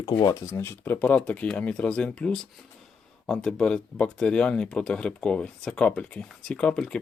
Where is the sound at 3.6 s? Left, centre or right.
Centre.